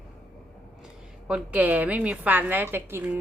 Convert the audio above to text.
คนแก่ไม่มีฟันแล้วจะกิน